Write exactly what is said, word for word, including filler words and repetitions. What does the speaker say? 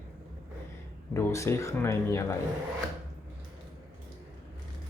ดูซิข้างในมีอะไร